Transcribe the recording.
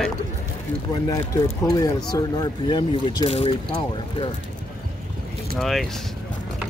You'd run that pulley at a certain RPM, you would generate power up there. Nice.